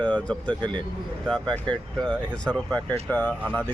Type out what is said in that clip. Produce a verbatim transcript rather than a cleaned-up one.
जप्त केले. त्या पॅकेट हे सर्व पॅकेट अनाधिकृत.